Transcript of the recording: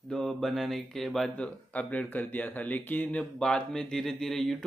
बनाने के बाद अपलोड कर दिया था। लेकिन बाद में धीरे धीरे यूट्यूब।